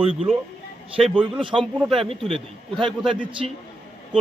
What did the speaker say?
সেই বইগুলো সম্পূর্ণটাই আমি তুলে দিই। কোথায় কোথায় দিচ্ছি?